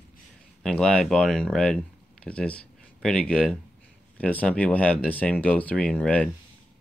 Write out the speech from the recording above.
I'm glad I bought it in red because it's pretty good. Because some people have the same Go3 in red.